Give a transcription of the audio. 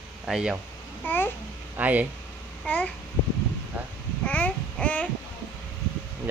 Ai vậy? Ai vậy? Hả?